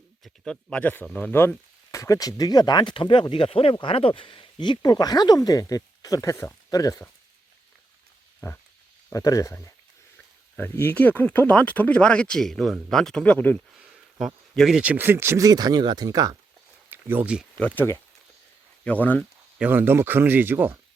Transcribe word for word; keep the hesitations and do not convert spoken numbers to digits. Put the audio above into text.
새끼 너 맞았어. 너, 넌 그렇지. 네가 나한테 덤벼갖고 네가 손해볼 거 하나도 이익 볼 거 하나도 없는데 두드려 팼어. 떨어졌어. 어, 어, 떨어졌어 이제. 어, 이게 그럼 또 나한테 덤비지 말아겠지. 넌 나한테 덤벼갖고 넌 어? 여기는 지금 짐승이 다니는 것 같으니까 여기 요쪽에 요거는 요거는 너무 그늘해지고.